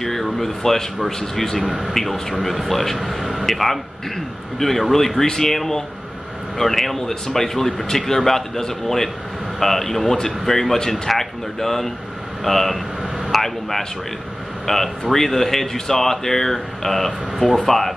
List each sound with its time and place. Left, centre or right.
0.0 s speech: centre
1.6 s a man's voice: centre
2.4 s speech: centre
3.0 s a man's voice: centre
5.2 s a man's voice: left